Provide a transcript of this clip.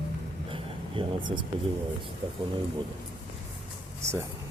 Я на це сподіваюся, так воно і буде. Все.